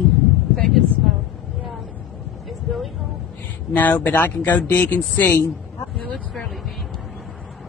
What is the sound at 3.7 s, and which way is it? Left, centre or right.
A woman's voice, left.